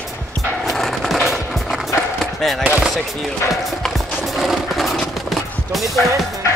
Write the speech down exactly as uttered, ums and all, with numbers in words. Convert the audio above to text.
Man, I got a sick view of it. Don't hit the wind, man.